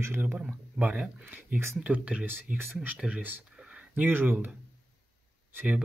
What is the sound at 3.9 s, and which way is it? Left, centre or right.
Speech, right.